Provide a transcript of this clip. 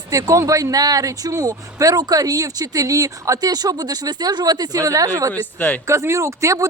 Комбайнери, чому? Перукарі, вчителі. А ти що будеш висиджуватись і Давайте вилежуватись? якусь цей. Казмірук, ти будеш.